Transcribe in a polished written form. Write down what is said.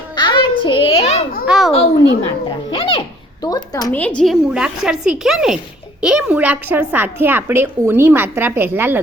આ છે ઔની માત્રા, હે ને? તો તમે જે મૂળાક્ષર શીખ્યા ને, એ મૂળાક્ષર સાથે આપણે ઓની માત્રા પહેલા.